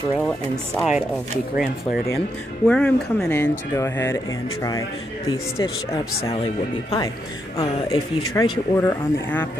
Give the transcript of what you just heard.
Grill inside of the Grand Floridian, where I'm coming in to go ahead and try the Stitched Up Sally Whoopie Pie. If you try to order on the app,